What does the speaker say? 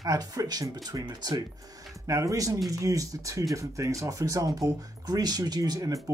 add friction between the two. Now the reason you'd use the two different things are, for example, grease you would use in a